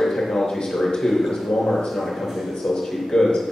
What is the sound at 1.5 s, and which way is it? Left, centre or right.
Speech, centre.